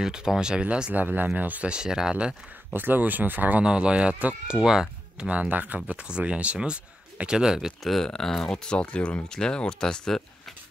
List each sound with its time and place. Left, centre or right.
0.0 s speech: centre
0.9 s speech: right
1.7 s speech: centre
2.7 s speech: right
3.6 s speech: right
4.6 s speech: centre
5.3 s speech: right
5.9 s speech: right
7.8 s speech: centre